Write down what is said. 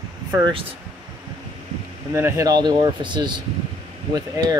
First, and then I hit all the orifices with air.